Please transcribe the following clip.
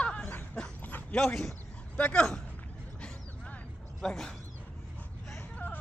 Yogi, back up. Back up.